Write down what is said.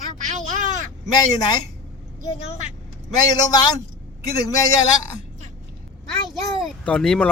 ไปแล้ว แม่อยู่ไหน อยู่โรงพยาบาล แม่อยู่โรงพยาบาลคิดถึงแม่แย่แล้ว ไปเลย ตอนนี้มา